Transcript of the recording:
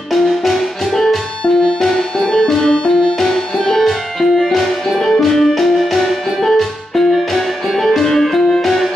(no speech)